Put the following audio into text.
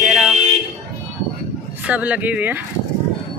वगैरह सब लगे हुए हैं।